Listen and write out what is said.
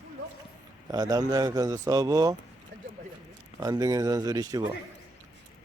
자, 남상혁 선수 서브, 안등현 선수 리시버.